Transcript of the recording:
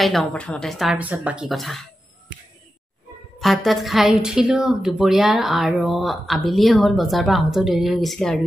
খাই লওঁ প্ৰথমতে, তাৰপিছত বাকী কথা। ভাত তাত খাই উঠিলোঁ দুপৰীয়াৰ আৰু আবেলিয়ে হ'ল, বজাৰৰ পৰা আহোঁতেও দেৰি হৈ গৈছিলে আৰু।